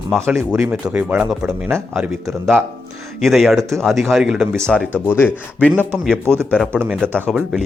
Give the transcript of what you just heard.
மகளிர் உரிமை தொகை வழங்கப்படும் என அறிவித்திருந்தார். இதையடுத்து அதிகாரிகளிடம் விசாரித்த போது விண்ணப்பம் எப்போது பெறப்படும் என்ற தகவல்.